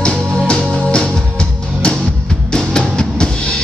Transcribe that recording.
(no speech)